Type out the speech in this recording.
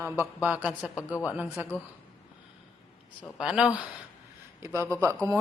Bakbakan sa paggawa ng sago. So, paano? Ibababa ko muna.